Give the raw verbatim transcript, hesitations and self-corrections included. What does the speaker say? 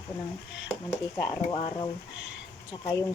Ako ng mantika araw-araw. Tsaka yung